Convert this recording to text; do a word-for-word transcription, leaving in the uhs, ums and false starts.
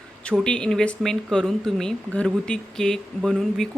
छोटी इन्व्हेस्टमेंट करून तुम्ही घरगुती केक बनवून विकू.